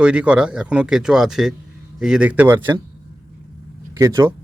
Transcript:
তৈরি করা, এখনও কেঁচো আছে, এই যে দেখতে পাচ্ছেন কেঁচো।